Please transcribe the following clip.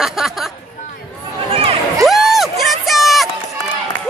Woo! Get up, Seth!